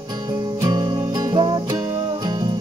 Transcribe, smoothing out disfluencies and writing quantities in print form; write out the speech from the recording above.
तिमीबाट।